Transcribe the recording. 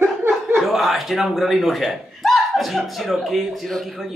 Jo, a ještě nám ukradli nože. Tři roky chodí.